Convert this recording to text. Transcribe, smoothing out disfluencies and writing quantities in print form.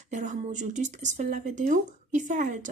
اللي راه موجود juste أسفل la vidéo ويفعل.